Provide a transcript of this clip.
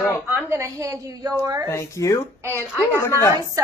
I'm going to hand you yours. Thank you. And I got mine.